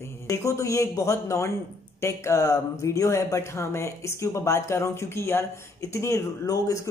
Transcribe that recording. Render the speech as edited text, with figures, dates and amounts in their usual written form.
हैं। देखो तो ये एक बहुत non tech video है, बट हाँ मैं इसके ऊपर बात कर रहा हूँ क्योंकि यार इतने लोग इसको।